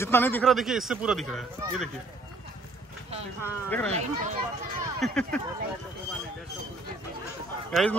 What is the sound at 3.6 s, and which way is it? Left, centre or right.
Speech, centre.